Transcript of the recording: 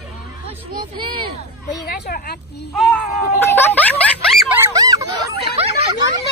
But you guys are acting.